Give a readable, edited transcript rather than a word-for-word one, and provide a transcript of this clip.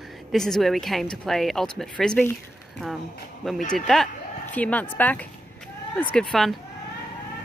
This is where we came to play Ultimate Frisbee when we did that a few months back. It was good fun.